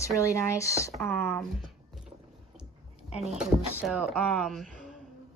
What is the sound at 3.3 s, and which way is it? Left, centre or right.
Speech, centre.